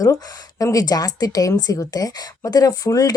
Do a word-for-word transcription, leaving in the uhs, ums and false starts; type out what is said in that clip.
ನಮಗೆ ಜಾಸ್ತಿ ಟೈಮ್ ಸಿಗುತ್ತೆ. ಮತ್ತು ನಾವು ಫುಲ್.